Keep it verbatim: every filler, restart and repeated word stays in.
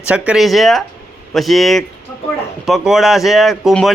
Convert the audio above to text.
છકરી છે, પછી પકોડા છે, કુંભણી.